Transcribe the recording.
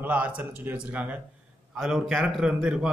ஆர்ச்சர்னு சொல்லி வச்சிருக்காங்க. அதில் ஒரு கேரக்டர் வந்து இருக்கும்.